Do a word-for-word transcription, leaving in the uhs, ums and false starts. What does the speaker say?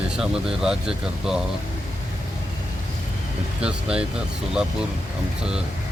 देशामध्ये राज्य करतो आहोत. इतकंच नाही तर सोलापूर आमचं.